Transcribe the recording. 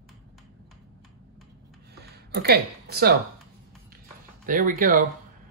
Okay, so there we go.